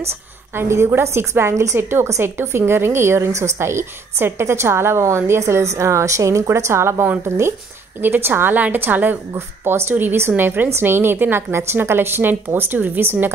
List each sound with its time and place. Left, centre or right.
0.6 s a woman's voice: right
1.8 s a woman's voice: right
2.0 s a woman's voice: right
3.3 s a woman's voice: right
5.5 s a woman's voice: right
8.0 s a woman's voice: right